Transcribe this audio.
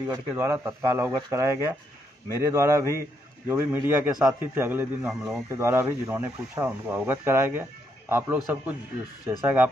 के द्वारा तत्काल अवगत कराया गया। मेरे द्वारा भी जो भी मीडिया के साथी थे, अगले दिन हम लोगों के द्वारा भी जिन्होंने पूछा उनको अवगत कराया गया। आप लोग सब कुछ जैसा आप।